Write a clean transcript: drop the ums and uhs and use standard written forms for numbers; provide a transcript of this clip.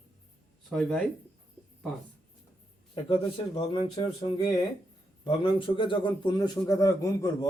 6/5। এক কথা শেষ, ভগ্নাংশের সঙ্গে ভগ্নাংশকে যখন পূর্ণ সংখ্যা দ্বারা গুণ করব।